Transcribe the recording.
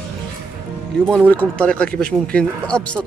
اليوم نوريكم الطريقة كيفاش ممكن بابسط.